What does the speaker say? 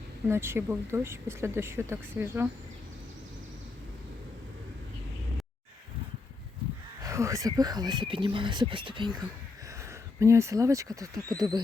Вночі був дощ, після дощу так свіжо. Фух, запихалася, піднімалася по ступенькам. Мені ось лавочка тут подобається.